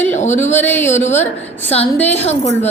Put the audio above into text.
ஒருவரையொருவர் சந்தேகம் கொள்வது.